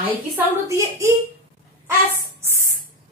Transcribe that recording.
आई की साउंड होती है ई, एस।